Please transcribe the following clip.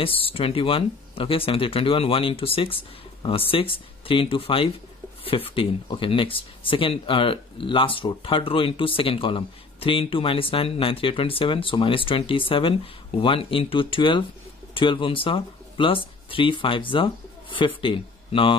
Minus 21, okay, 7 3 21, 1 into 6, 6, 3 into 5, 15. Okay, next, second last row, third row into second column, 3 into minus 9, 9 3 27, so minus 27, 1 into 12, 12 हुन्छ, plus 3 5 15. Now.